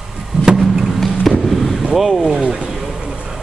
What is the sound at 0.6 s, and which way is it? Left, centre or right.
Vehicle, centre.